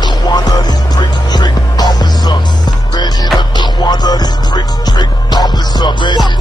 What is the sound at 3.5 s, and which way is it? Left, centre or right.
Music, left.